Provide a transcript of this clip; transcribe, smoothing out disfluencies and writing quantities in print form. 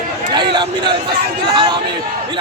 লাইলাম মিনাল মাসজিদিল হারামি।